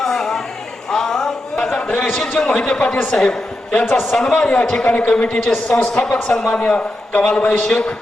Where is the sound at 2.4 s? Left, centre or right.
Centre.